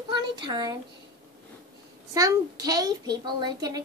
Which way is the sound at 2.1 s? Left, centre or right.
Centre.